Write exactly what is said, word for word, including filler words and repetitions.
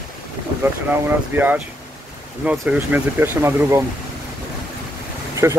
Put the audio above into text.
No, zaczyna u nas wiać. W nocy już między pierwszą a drugą. Przyszła.